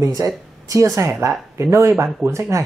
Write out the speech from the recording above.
Mình sẽ chia sẻ lại cái nơi bán cuốn sách này.